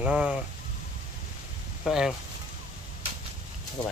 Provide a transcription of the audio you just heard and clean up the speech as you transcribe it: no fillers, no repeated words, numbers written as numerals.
Nó ăn. Các bạn.